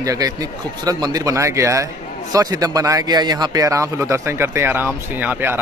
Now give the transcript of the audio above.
जगह इतनी खूबसूरत मंदिर बनाया गया है, स्वच्छ एकदम बनाया गया है। यहाँ पे आराम से लोग दर्शन करते हैं, आराम से यहाँ पे।